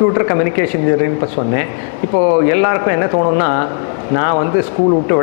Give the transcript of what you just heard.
Computer communication engineering இப்போ சொன்னேன். இப்போது எல்லாருக்கும் என்ன தோணுன்னா, நான் வந்து ஸ்கூல் விட்டு